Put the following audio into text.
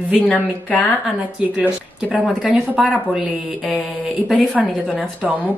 Δυναμικά ανακύκλωση και πραγματικά νιώθω πάρα πολύ υπερήφανη για τον εαυτό μου.